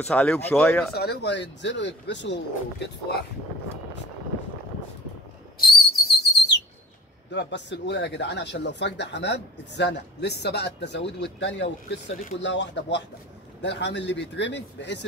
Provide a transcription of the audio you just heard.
عليهم شوية. هتقرص عليهم هينزلوا يكبسوا كتف واحد. دولت بس الأولى يا جدعان، عشان لو فرد حمام اتزنق، لسه بقى التزاويد والتانية والقصه دي كلها واحدة بواحدة. ده الحمام اللي بيترمي بحيث.